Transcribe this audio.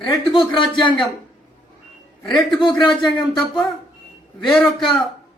Red book రాజ్యాంగం, red book రాజ్యాంగం తప్ప వేరొక.